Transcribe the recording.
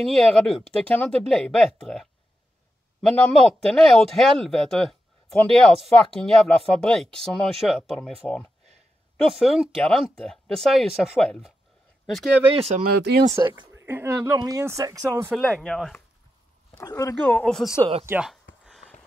Linjerad upp, det kan inte bli bättre. Men när måtten är åt helvete från deras fucking jävla fabrik som de köper dem ifrån, då funkar det inte. Det säger sig själv. Nu ska jag visa med ett insekt, en lång insekt som en förlängare, hur det går att försöka.